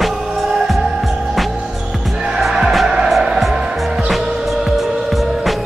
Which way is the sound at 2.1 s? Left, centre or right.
Centre.